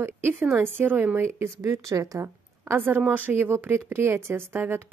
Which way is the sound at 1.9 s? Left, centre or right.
Right.